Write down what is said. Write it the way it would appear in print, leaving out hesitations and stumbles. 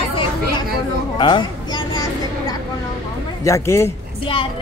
¿Ah? Diarrea segura con los hombres. ¿Ya qué? Diarrea.